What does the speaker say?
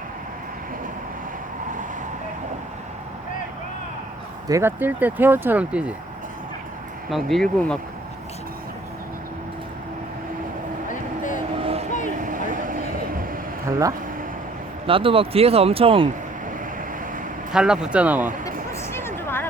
내가 뛸 때 태호처럼 뛰지. 막 밀고 막. 아니 근데 스타일 다르지. 달라? 나도 막 뒤에서 엄청 달라붙잖아 막. 근데 푸싱은 좀 알아.